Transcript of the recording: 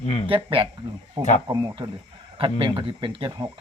78 ผู้มักกว่าหมู่เท่านี้ คันเป็นก็สิเป็น 76